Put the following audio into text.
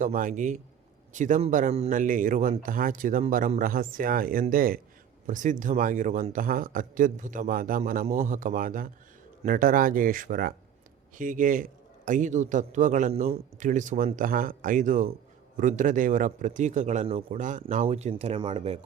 ಚಿದಂಬರಂನಲ್ಲಿ ಇರುವಂತಹ ಚಿದಂಬರಂ ರಹಸ್ಯ ಎಂದೇ ಪ್ರಸಿದ್ಧವಾಗಿರುವಂತಹ ಅತ್ಯದ್ಭುತವಾದ ಮನಮೋಹಕವಾದ ನಟರಾಜೇಶ್ವರ. ಹೀಗೆ 5 ತತ್ವಗಳನ್ನು ತಿಳಿಸುವಂತಹ 5 ರುದ್ರದೇವರ ಪ್ರತೀಕಗಳನ್ನು ಕೂಡ ನಾವು ಚಿಂತನೆ ಮಾಡಬೇಕು.